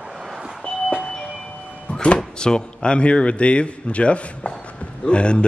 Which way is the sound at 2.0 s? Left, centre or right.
Left.